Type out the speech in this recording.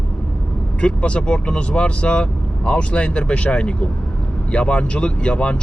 Türk pasaportunuz varsa Ausländerbescheinigung, yabancı.